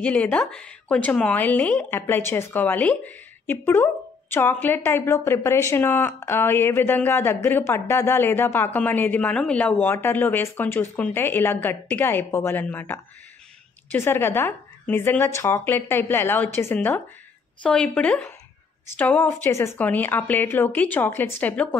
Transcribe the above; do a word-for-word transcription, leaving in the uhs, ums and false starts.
లేదా కొంచెం ఆయిల్ని అప్లై చేసుకోవాలి. ఇప్పుడు చాక్లెట్ టైప్లో ప్రిపరేషన్ ఏ విధంగా దగ్గరకు పడ్డాదా లేదా పాకం అనేది మనం ఇలా వాటర్లో వేసుకొని చూసుకుంటే ఇలా గట్టిగా అయిపోవాలన్నమాట. చూసారు కదా, నిజంగా చాక్లెట్ టైప్లో ఎలా వచ్చేసిందో. సో ఇప్పుడు స్టవ్ ఆఫ్ చేసేసుకొని ఆ ప్లేట్లోకి చాక్లెట్స్ టైప్లో.